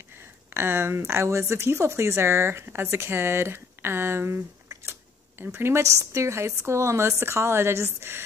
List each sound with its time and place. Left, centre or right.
0.6 s speech: right
5.4 s speech: right